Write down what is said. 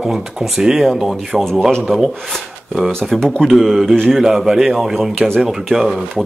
Conseillé, hein, dans différents ouvrages notamment. Ça fait beaucoup de gélules à avaler, hein, environ une quinzaine en tout cas pour